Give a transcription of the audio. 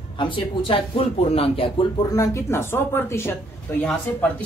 हमसे पूछा है कुल पूर्णांक क्या है, कुल पूर्णांक कितना 100%, तो यहाँ से